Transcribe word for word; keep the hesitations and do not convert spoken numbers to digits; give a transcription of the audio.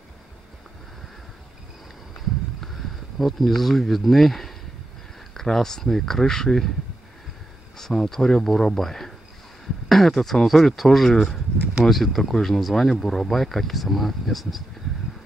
Вот внизу видны красные крыши санатория Бурабай. Этот санаторий тоже носит такое же название Бурабай, как и сама местность.